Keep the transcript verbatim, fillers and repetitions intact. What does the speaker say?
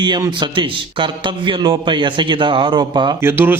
M Satish ಕರ್ತವ್ಯ ಲೋಪ ಎಸಗಿದ ಆರೋಪ. ಎದುರು.